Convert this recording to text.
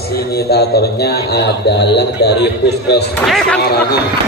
Fasilitatornya adalah dari Puskesmas Larangan.